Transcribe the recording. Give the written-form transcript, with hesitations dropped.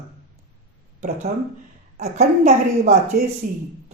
प्रथम अखंड हरी वाचेसी.